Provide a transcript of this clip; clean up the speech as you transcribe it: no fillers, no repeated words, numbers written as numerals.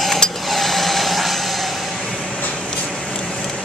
(no speech)